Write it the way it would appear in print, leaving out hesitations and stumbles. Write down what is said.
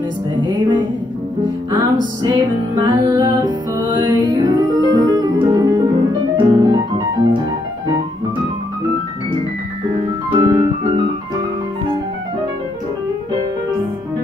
Misbehaving, I'm saving my love for you.